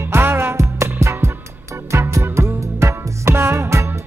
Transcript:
All right. The roots man.